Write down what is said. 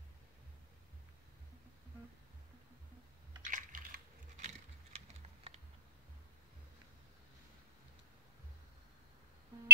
(no speech)